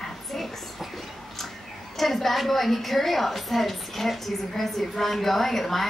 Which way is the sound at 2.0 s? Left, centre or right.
Centre.